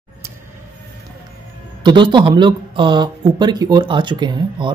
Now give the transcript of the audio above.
तो दोस्तों हम लोग ऊपर की ओर आ चुके हैं और।